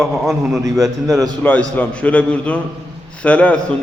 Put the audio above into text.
Anh'un rivayetinde Resulullah Aleyhisselam şöyle buyurdu. Selâsun.